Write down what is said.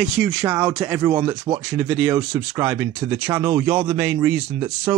A huge shout out to everyone that's watching the video, subscribing to the channel. You're the main reason that so